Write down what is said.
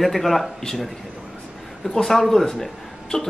左手から一緒にやっていきたいと思います。で、こう触るとですね、ちょっと